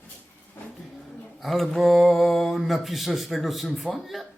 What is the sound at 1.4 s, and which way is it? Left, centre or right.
Speech, centre.